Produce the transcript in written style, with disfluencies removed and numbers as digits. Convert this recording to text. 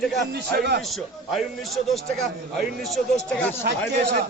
টাকা, আয় 1900, আয় 1910 টাকা, আয় 1910 টাকা, আয়।